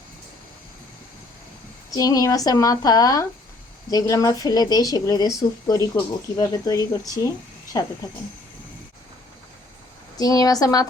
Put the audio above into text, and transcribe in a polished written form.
চিংড়ি মাছের মাথা যেগুলো আমরা ফেলে দিই সেগুলো দিয়ে স্যুপ তৈরি করব। কিভাবে তৈরি করছি সাথে থাকুন। চিংড়ি মাছের মাথা।